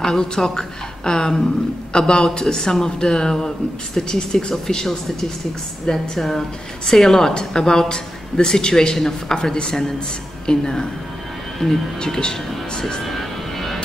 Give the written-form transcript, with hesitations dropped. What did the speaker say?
I will talk about some of the statistics, official statistics, that say a lot about the situation of Afrodescendants in the educational system.